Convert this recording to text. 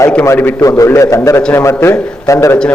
ಆಯ್ಕೆ ಮಾಡಿಬಿಟ್ಟು ಒಂದು ಒಳ್ಳೆಯ ತಂಡ ರಚನೆ ಮಾಡ್ತೇವೆ. ತಂಡ ರಚನೆ.